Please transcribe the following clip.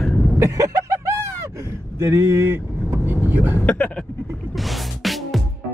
Jadi yuk.